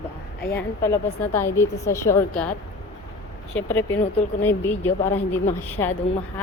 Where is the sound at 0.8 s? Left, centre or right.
Centre.